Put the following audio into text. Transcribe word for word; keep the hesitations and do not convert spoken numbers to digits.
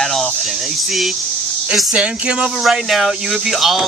That often. You see, If Sam came over right now, you would be all.